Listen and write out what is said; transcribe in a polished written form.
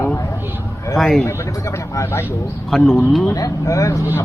ให้ ขนุน